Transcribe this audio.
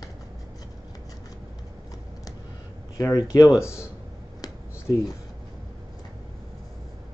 Jerry Gillis, Steve.